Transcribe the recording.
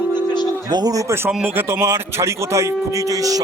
বহুরূপে সম্মুখে তোমার ছাড়ি কোথায় খুঁজিছ ঈশ্বর।